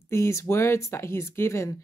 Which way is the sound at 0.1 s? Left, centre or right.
Left.